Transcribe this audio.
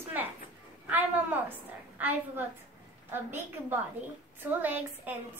Matt. I'm a monster. I've got a big body, two legs and